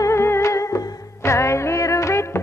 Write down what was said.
തളിർവെറ്റില.